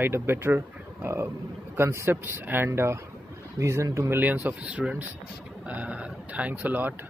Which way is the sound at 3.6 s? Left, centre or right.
Right.